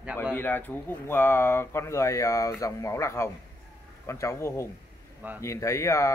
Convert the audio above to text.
Bởi vì là chú cũng con người dòng máu Lạc Hồng, con cháu vua Hùng. Vâng. Nhìn thấy.